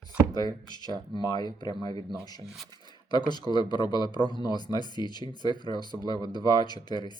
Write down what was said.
сюди ще має пряме відношення. Також, коли б робили прогноз на січень, цифри особливо 2, 4,